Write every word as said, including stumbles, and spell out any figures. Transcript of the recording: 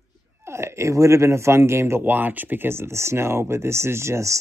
Uh, it would have been a fun game to watch because of the snow, but this is just